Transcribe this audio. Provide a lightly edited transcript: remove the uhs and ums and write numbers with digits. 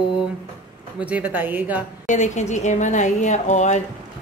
मुझे बताइएगा। ये देखें जी, एमन आई है और।